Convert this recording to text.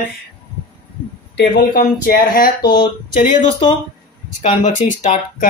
Table cum chair है। तो चलिए दोस्तों इसका अनबॉक्सिंग स्टार्ट कर।